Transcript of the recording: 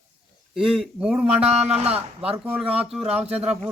ఈ 3 మండలాలలో వర్కోలు కావచ్చు, రామచంద్రపూర్.